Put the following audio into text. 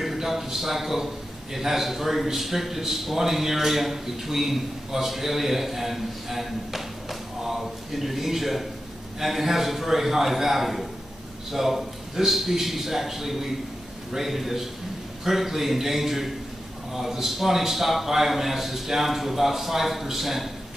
Reproductive cycle. It has a very restricted spawning area between Australia and Indonesia, and it has a very high value. So this species actually we rated as critically endangered. The spawning stock biomass is down to about 5%.